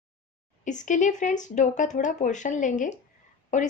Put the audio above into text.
इसके लिए friends dough का थोड़ा पोर्शन लेंगे और